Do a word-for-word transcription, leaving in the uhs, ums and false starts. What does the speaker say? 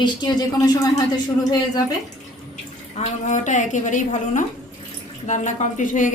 বৃষ্টিও যে কোনো সময় হয়তো শুরু হয়ে যাবে। আবহাওয়াটা একেবারেই ভালো না। রান্না কমপ্লিট হয়ে।